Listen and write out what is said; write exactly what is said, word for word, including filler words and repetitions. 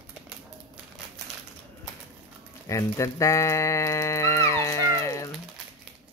And then, then.